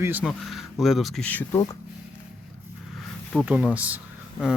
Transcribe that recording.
Звісно, ледовський щиток. Тут у нас.